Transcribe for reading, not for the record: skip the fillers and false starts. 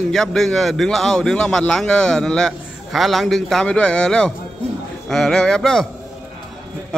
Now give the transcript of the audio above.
แย็บดึง ดึงแล้วเอา ดึงแล้วหมัดหลัง นั่นแหละ ขาหลังดึงตามไปด้วย เร็ว เร็ว แย็บเร็ว